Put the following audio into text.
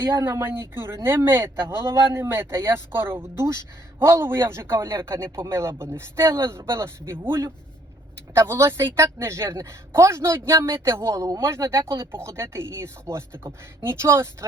Я на манікюр не мита, голова не мита. Я скоро в душ. Голову я вже, кавалерка, не помила, бо не встигла, зробила собі гулю. Та волосся і так не жирне. Кожного дня мити голову. Можна деколи походити і з хвостиком. Нічого страшного.